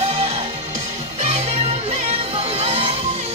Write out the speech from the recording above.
Baby, remember my.